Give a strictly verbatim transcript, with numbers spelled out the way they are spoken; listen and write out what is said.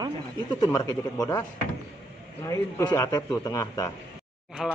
Itu tuh make jaket bodas. Lain. Tuh si Atep tuh tengah tah.